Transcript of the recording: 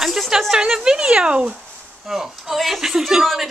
I'm just now starting the video. Oh. Oh, and he's drawn.